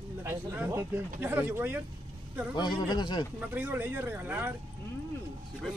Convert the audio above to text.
Ya se la llevó ayer. Pero no viene. Me ha traído leña a regalar.